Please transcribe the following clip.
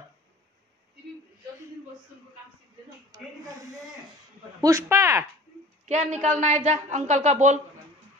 पुष्पा, क्या निकालना है? जा अंकल का बोल।